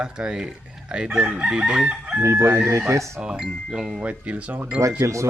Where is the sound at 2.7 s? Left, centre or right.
Right.